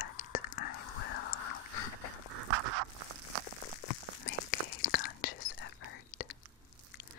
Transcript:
But I will make a conscious effort.